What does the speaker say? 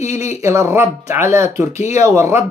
إلى الرد على تركيا والرد.